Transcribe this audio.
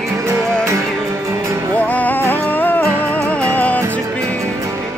The one you want to be.